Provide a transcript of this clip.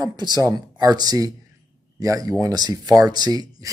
Put some artsy. Yeah, you want to see fartsy.